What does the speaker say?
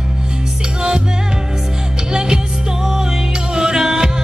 Si lo ves, dile que estoy llorando.